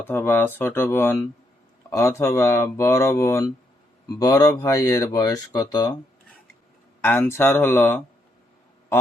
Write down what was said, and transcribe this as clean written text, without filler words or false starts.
অথবা ছোট বোন অথবা বড় বোন, বড় ভাইয়ের বয়স কত? অ্যান্সার হলো।